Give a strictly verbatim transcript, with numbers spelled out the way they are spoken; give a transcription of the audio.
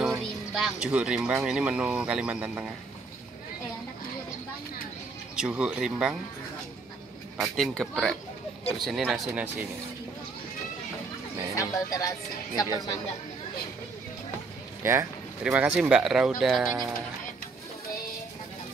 Rimbang. Juhuk rimbang ini menu Kalimantan Tengah. Eh, anak juhuk rimbang. Juhuk rimbang, patin geprek. Terus ini nasi-nasi ini. Nah, ini sambal terasi, ini sambal mangga. Ya, terima kasih Mbak Rauda.